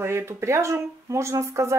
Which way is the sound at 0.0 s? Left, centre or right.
Right.